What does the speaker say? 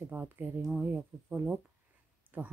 बात कर रहे हों या फुप्पो लोग, तो।